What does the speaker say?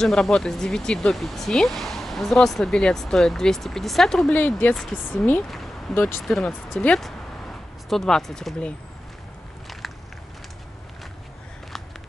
Режим работы с 9 до 5. Взрослый билет стоит 250 рублей, детский с 7 до 14 лет 120 рублей.